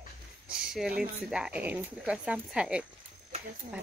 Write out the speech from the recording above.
Chilling to that end because I'm tired. But